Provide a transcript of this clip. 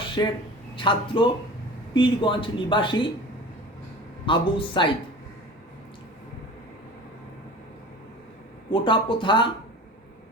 বর্ষের ছাত্র, পীরগঞ্জ নিবাসী আবু সাইদ। কোটা প্রথা।